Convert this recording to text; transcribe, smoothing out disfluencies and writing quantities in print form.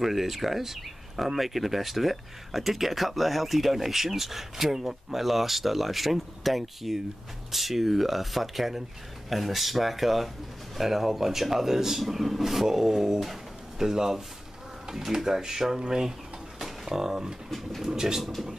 What it is, guys. I'm making the best of it. I did get a couple of healthy donations during my last live stream. Thank you to Fud Cannon and the Smacker and a whole bunch of others for all the love that you guys shown me. Just